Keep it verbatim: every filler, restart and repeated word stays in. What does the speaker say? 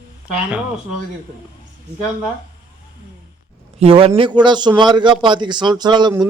ఫ్యాన్లో స్లోగా తిరుగుతుంది. ఇంకేముందా? ఇవన్నీ కూడా సుమారుగా పాతిక సంవత్సరాల ముందు.